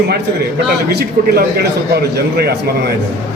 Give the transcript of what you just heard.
ಮಾಡಿಸಿದ್ರಿ, but ಅಲ್ಲಿ visit ಕೊಟ್ಟಿಲ್ಲ ಅಂತೇಳಿ ಸ್ವಲ್ಪ ಅವ್ರ ಜನರಿಗೆ ಅಸಮಾಧಾನ ಇದೆ.